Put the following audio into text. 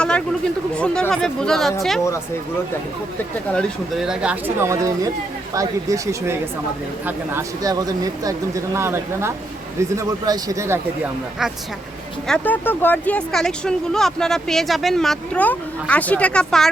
কালারগুলো কিন্তু খুব সুন্দরভাবে বোঝা যাচ্ছে। বড় আছে এগুলো দেখেন, প্রত্যেকটা কালারই সুন্দর। এর আগে আসছিল আমাদের এই নেট, পাইকারি দিয়ে শেষ হয়ে গেছে, আমাদের এখানে থাকে না। 80 টাকা গজের নেটটা একদম যেটা না রাখলে না, রিজনেবল প্রাইস সেটাই রেখে দিই আমরা। আচ্ছা, এত এত গর্জিয়াস কালেকশনগুলো আপনারা পেয়ে যাবেন মাত্র 80 টাকা পার।